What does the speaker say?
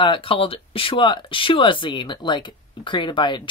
Called Shuazine, like created by